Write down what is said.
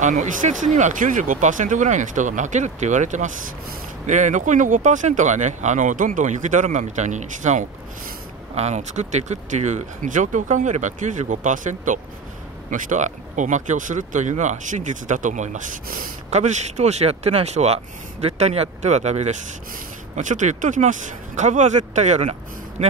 一説には95%ぐらいの人が負けるって言われてます。で、残りの5%がね、どんどん雪だるまみたいに資産を作っていくっていう状況を考えれば、95%の人は大負けをするというのは真実だと思います。株式投資やってない人は絶対にやってはダメです。ちょっと言っておきます。株は絶対やるな。ね。